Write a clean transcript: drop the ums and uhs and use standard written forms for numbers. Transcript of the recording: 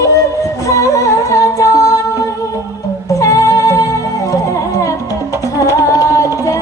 ข้าจน แทบขาดใจ